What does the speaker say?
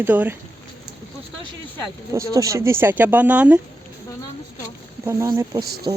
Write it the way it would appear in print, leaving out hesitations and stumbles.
Помідори. По 160. По 160. А банани? Банани 100. Банани по 100.